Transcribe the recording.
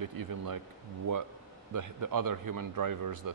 Even like what the other human drivers that